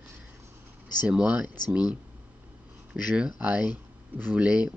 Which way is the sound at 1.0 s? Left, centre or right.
Centre.